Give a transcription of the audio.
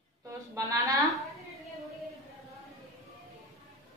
Terus banana.